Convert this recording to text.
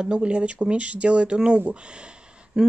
Одну клеточку меньше сделаю эту ногу.